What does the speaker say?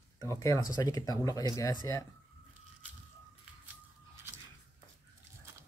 Oke, langsung saja kita ulek ya guys ya.